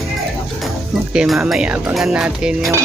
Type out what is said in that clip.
Okay, mamaya abangan natin yung